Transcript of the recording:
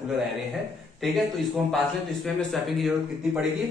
Array है, ठीक है। तो इसको हम पास लें तो इसमें हमें स्वैपिंग की जरूरत कितनी पड़ेगी?